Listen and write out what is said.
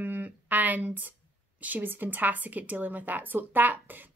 And she was fantastic at dealing with that. So that